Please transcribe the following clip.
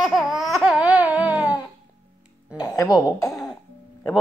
Es bobo.